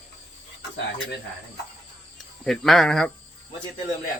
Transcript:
อุตส่าห์เฮ็ดไว้ถ่าย เผ็ดมากนะครับ ว่าเช็ดแต่เริ่มแรก